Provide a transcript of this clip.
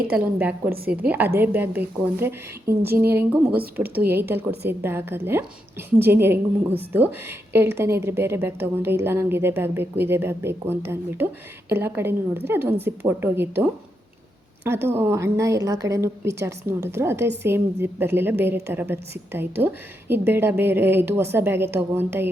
ಏಯ್ತಲ್ಲಿ ಒಂದು ಬ್ಯಾಗ್ ಕೊಡಿಸಿದ್ವಿ. ಅದೇ ಬ್ಯಾಗ್ ಬೇಕು ಅಂದರೆ ಇಂಜಿನಿಯರಿಂಗು ಮುಗಿಸ್ಬಿಡ್ತು. ಏಯ್ತಲ್ಲಿ ಕೊಡಿಸಿದ ಬ್ಯಾಗಲ್ಲೇ ಇಂಜಿನಿಯರಿಂಗು ಮುಗಿಸ್ತು. ಹೇಳ್ತಾನೆ ಇದ್ದರೆ ಬೇರೆ ಬ್ಯಾಗ್ ತೊಗೊಂಡ್ರೆ, ಇಲ್ಲ ನನಗೆ ಇದೇ ಬ್ಯಾಗ್ ಬೇಕು, ಇದೇ ಬ್ಯಾಗ್ ಬೇಕು ಅಂತ ಅಂದ್ಬಿಟ್ಟು ಎಲ್ಲ ಕಡೆಯೂ ನೋಡಿದ್ರೆ ಅದೊಂದು ಜಿಪ್ ಹೊರ್ಟೋಗಿತ್ತು. ಅದು ಅಣ್ಣ ಎಲ್ಲ ಕಡೆಯೂ ವಿಚಾರಿಸಿ ನೋಡಿದ್ರು, ಅದೇ ಸೇಮ್ ಜಿಪ್ ಬರಲಿಲ್ಲ, ಬೇರೆ ಥರ ಸಿಗ್ತಾಯಿತ್ತು. ಇದು ಬೇಡ, ಬೇರೆ ಇದು ಹೊಸ ಬ್ಯಾಗೇ ತಗೋ ಅಂತ.